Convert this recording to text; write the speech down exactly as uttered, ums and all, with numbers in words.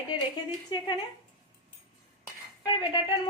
রেখে দিচ্ছি এখানে। এবার বেটারটার।